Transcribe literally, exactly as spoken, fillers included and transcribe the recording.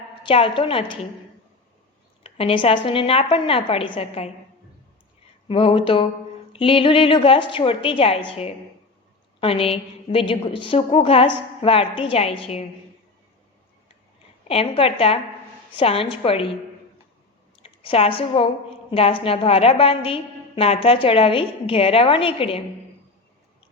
ચાલતો નથી અને સાસુને ના પણ ના પાડી શકાય. વહુ તો લીલું લીલું ઘાસ છોડતી જાય છે અને બીજું સૂકું ઘાસ વાળતી જાય છે. એમ કરતાં સાંજ પડી. સાસુ વહુ ઘાસના ભારા બાંધી માથા ચડાવી ઘેર આવવા નીકળ્યા.